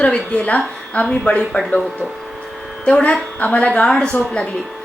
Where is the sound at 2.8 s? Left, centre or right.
Left.